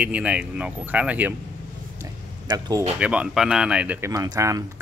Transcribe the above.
Như này nó cũng khá là hiếm. Đặc thù của cái bọn Pana này được cái màng than.